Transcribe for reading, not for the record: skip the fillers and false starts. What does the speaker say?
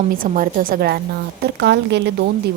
स्वामी समर्थ सगळ्यांना. तर काल गेले 2 दिवस.